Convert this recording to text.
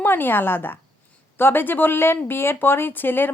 সম্মানই আলাদা। তবে যে বললেন বিয়ের পরই ছেলের।